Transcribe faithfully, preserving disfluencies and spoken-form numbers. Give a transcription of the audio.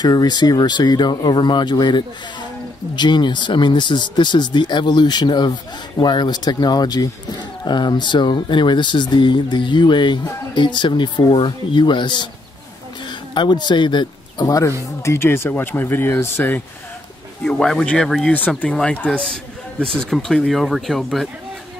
To a receiver so you don't overmodulate it. Genius. I mean, this is this is the evolution of wireless technology. Um, so anyway, this is the, the U A eight seventy-four U S. I would say that a lot of D Js that watch my videos say, why would you ever use something like this? This is completely overkill. But